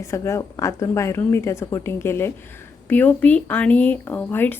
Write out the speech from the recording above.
सगळं आतून बाहेरून मी त्याचं कोटिंग केलं आहे. POP आणि व्हाईट.